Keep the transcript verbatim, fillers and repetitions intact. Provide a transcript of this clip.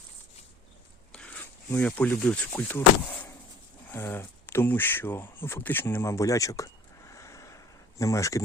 Ну, я полюбив цю культуру, е, тому що, ну, фактично немає болячок, немає шкідників.